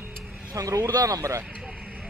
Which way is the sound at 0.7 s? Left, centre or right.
Right.